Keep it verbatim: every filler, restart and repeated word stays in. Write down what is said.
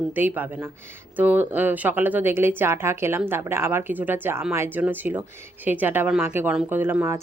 শুনতেই পাবে না। তো সকালে তো দেখলেই চা টা খেলাম, তারপরে আবার কিছুটা চা মায়ের জন্য ছিল, সেই চাটা আবার মাকে গরম করে দিলাম। মা।